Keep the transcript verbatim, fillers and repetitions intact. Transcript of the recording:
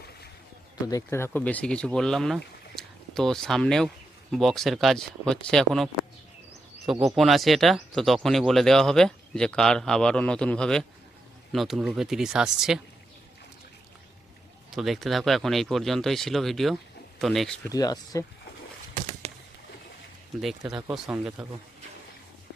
তো দেখতে থাকো, বেশি কিছু বললাম না। তো সামনেও বক্সের কাজ হচ্ছে এখনও, তো গোপন আছে এটা, তো তখনই বলে দেওয়া হবে যে কার আবারও নতুনভাবে নতুন রূপে তিরিশ আসছে। তো দেখতে থাকো, এখন এই পর্যন্তই ছিল ভিডিও। তো নেক্সট ভিডিও আসছে, দেখতে থাকো, সঙ্গে থাকো।